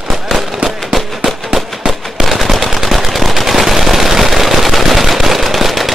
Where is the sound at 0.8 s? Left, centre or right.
Centre.